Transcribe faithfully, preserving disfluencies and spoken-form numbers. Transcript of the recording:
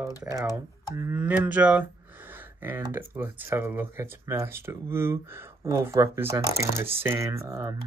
Of our ninja. And let's have a look at Master Wu, all representing the same um,